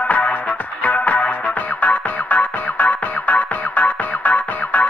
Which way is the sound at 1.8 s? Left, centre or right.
Left.